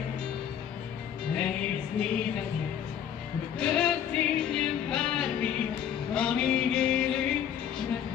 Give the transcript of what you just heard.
Nehéz életet, hogy történjen bármi, amíg élünk, s meg.